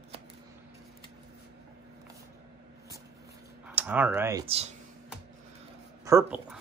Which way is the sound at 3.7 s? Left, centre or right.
Centre.